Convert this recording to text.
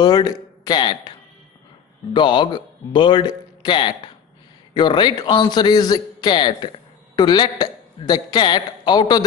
Bird, cat. Dog, bird, cat. Your right answer is cat. To let the cat out of the